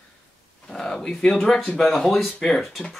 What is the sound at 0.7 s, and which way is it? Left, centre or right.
Speech, centre.